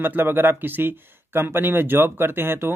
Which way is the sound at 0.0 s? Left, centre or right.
Right.